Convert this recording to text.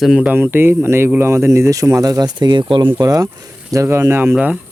মোটামুটি মানে এগুলো আমাদের নিজস্ব মাদার গাছ থেকে কলম করা, যার কারণে আমরা।